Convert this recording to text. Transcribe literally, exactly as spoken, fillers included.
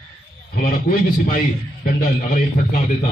हमारा कोई भी सिपाही डंडा अगर एक फटकार देता।